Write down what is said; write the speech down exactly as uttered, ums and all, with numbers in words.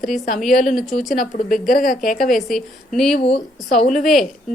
స్త్రీ సమూయేలును చూచినప్పుడు బిగ్గరగా కేకవేసి, నీవు సౌలువే.